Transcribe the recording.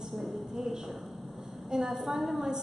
Meditation. And I find myself.